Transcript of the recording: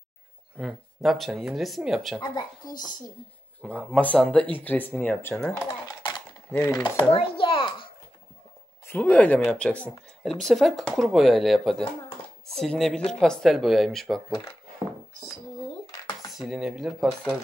Hı. Ne yapacaksın? Yeni resim mi yapacaksın? Evet, yeşil. Masanda ilk resmini yapacaksın ha? Evet. Ne vereyim sana? Boya. Sulu boyayla mı yapacaksın? Hadi bu sefer kuru boyayla yap hadi. Tamam. Silinebilir pastel boyaymış bak bu. Silinebilir pastel.